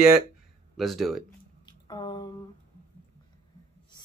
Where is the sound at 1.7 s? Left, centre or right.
Centre.